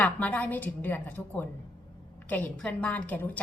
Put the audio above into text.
ลับมาได้ไม่ถึงเดือนค่ะทุกคน แกเห็นเพื่อนบ้านแกรู้จัก